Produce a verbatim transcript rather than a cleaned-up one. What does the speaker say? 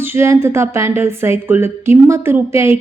Chain તથા pedal સહિત કુલ કિંમત રૂપિયા.